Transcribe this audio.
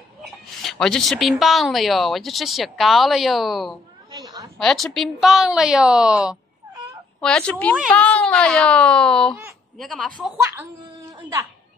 我去吃冰棒了哟，我去吃雪糕了哟，我要吃冰棒了哟，我要吃冰棒了哟。你要干嘛？说话，嗯嗯嗯的。